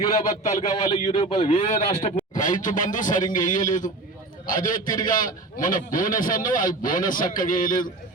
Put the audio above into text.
Urea బత్తాలు కావాలి, urea బత్తాలు వేరే రాష్ట్ర రైతు బంధు సరిగ్గా వేయలేదు. అదే తిరిగా మన బోనస్ అన్న అది బోనస్ చక్కగా వేయలేదు.